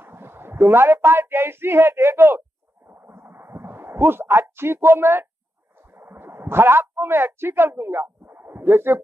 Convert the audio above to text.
तुम्हारे पास जैसी है दे दो, उस अच्छी को मैं, खराब को मैं अच्छी कर दूंगा। जैसे।